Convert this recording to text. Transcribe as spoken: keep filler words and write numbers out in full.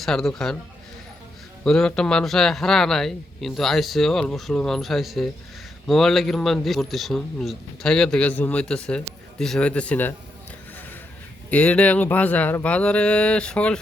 চার দোকান। ওরকম একটা মানুষ হারা নাই, কিন্তু আইছে, অল্প স্বল্প মানুষ আইছে। মোবাইলটা কিরম করতেছি, থেকে থেকে জুম হইতেছে, দিশে হইতেছি না। এটা বাজার, বাজারে সকাল।